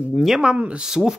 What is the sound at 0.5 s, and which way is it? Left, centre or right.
Speech, right.